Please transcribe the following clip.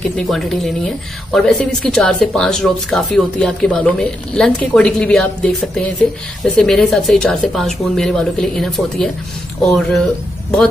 कितनी क्वांटिटी लेनी है। और वैसे भी इसकी 4 से 5 ड्रॉप्स काफी होती है आपके बालों में। लेंथ के अकॉर्डिंगली भी आप देख सकते हैं इसे। वैसे मेरे हिसाब से 4 से 5 बूंद मेरे बालों के लिए इनफ होती है और बहुत।